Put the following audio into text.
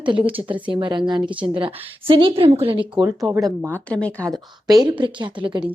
తెలుగు చిత్రసీమ రంగానికి చెందిన సినీ ప్రముఖులని కోల్పోవడం మాత్రమే కాదు, పేరు ప్రఖ్యాతులు గడించిన.